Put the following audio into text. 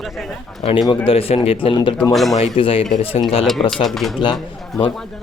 आणि मग दर्शन घेतल्यानंतर तुम्हाला माहितीच आहे, दर्शन झालं, प्रसाद घेतला, मग.